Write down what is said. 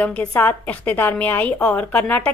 के साथ इख्तिदार में आई और कर्नाटक।